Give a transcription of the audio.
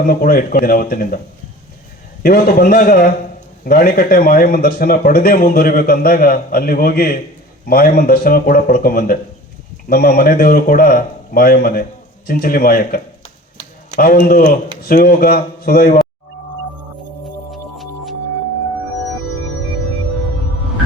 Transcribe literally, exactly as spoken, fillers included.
ಕೂಡ ಇಟ್ಕೊಂಡಿದ್ದೀನಿ ಅವತ್ತಿನಿಂದ. ಇವತ್ತು ಬಂದಾಗ ಗಾಣಿಕಟ್ಟೆ ಮಾಯಮ್ಮನ ದರ್ಶನ ಪಡೆದೇ ಮುಂದುವರಿಬೇಕಂದಾಗ ಅಲ್ಲಿಗೆ ಹೋಗಿ ಮಾಯಮ್ಮನ ದರ್ಶನ ಕೂಡ ಪಡ್ಕೊಂಬಂದೆ. ನಮ್ಮ ಮನೆ ದೇವರು ಕೂಡ ಮಾಯಮ್ಮನೆ, ಚಿಂಚಲಿ ಮಾಯಕ್ಕ. ಆ ಒಂದು ಸುಯೋಗ ಸುದೈವ.